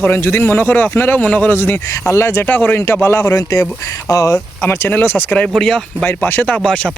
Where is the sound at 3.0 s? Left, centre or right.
Left.